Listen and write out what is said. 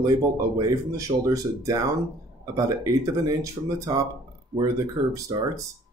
Label away from the shoulder, so down about 1/8 of an inch from the top where the curve starts.